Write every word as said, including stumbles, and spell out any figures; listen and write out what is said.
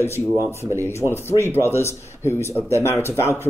Those of you who aren't familiar, he's one of three brothers who's uh, they're married to Valkyrie.